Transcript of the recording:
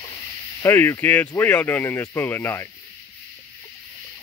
Hey, you kids, what y'all doing in this pool at night?